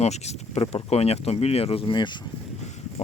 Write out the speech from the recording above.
Знову ж таки, припарковані автомобілі, я розумію, що